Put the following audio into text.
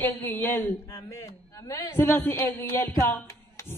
Est réel. Amen. Amen. Ce verset est réel car